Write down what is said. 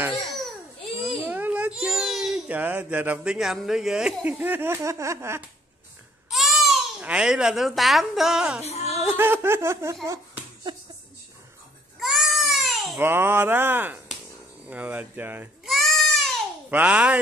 Là trời, trời, trời đọc tiếng Anh nữa ghê. Ấy là thứ 8 đó. Vò đó. Là trời. Phải.